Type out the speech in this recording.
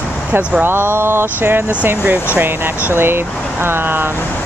Because we're all sharing the same groove train, actually.